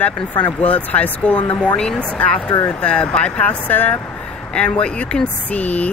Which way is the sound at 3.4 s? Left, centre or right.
Left.